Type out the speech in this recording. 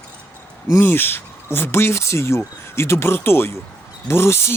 Між вбивцею і добротою. Бо Росія.